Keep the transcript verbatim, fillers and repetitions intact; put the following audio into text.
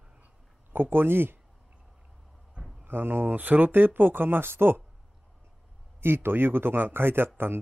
ここに、あの、セロテープをかますといいということが書いてあったん。